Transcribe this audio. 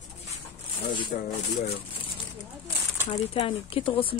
هذه تاع بلايه. هذه تاني كي تغسل.